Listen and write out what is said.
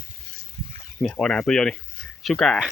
เนี่ยออกหนาตัวเดียวนี่ชูกา